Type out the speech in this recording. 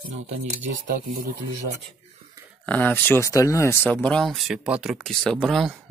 Вот они здесь так будут лежать. А все остальное собрал, все патрубки собрал.